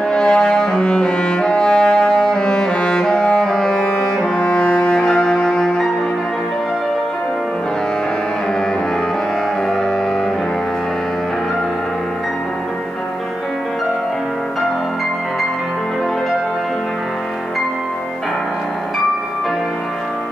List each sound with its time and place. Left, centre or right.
0.1 s music: centre